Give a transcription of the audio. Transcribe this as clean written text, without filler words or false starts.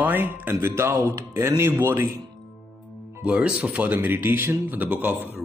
And without any worry. Verse for further meditation from the book of